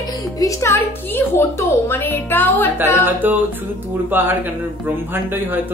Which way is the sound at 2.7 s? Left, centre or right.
Right.